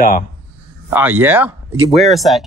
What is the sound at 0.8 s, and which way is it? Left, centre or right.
Speech, centre.